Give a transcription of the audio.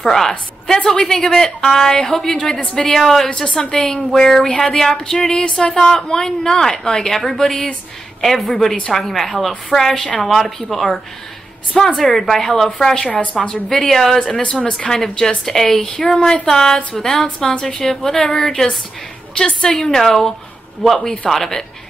For us. That's what we think of it. I hope you enjoyed this video. It was just something where we had the opportunity, so I thought, why not? Like, everybody's talking about HelloFresh, and a lot of people are sponsored by HelloFresh or have sponsored videos, and this one was kind of just a here are my thoughts without sponsorship, whatever, just so you know what we thought of it.